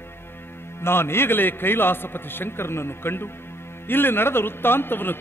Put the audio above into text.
ನಾನೀಗಲೇ ಕೈಲಾಸಪತಿ ಶಂಕರನನ್ನು ಕಂಡು ಇಲ್ಲಿ ನಡೆದ ವೃತ್ತಾಂತವನ್ನು.